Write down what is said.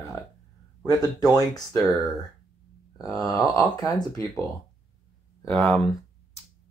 We got the Doinkster. All kinds of people.